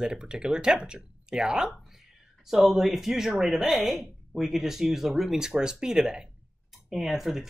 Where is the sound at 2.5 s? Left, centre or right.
Centre.